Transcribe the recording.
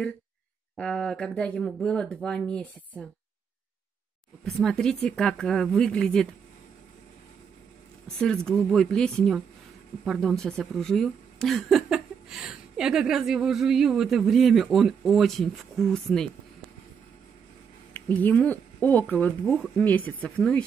Когда ему было 2 месяца. Посмотрите, как выглядит сыр с голубой плесенью. Пардон, сейчас я прожую. Я как раз его жую в это время. Он очень вкусный. Ему около 2 месяцев. Ну,